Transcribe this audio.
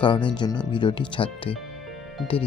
কারণের জন্য ভিডিওটি ছাড়তে দেরি।